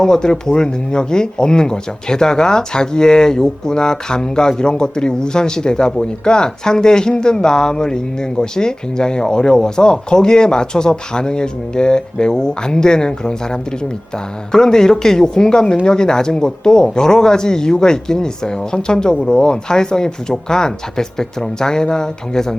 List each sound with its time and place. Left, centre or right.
0.0 s speech: centre